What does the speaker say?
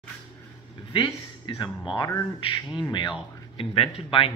This is a modern chainmail invented by